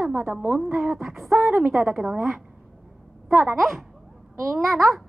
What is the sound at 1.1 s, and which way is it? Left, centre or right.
A woman's voice, centre.